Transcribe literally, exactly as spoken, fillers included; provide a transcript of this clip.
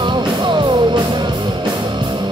Over now.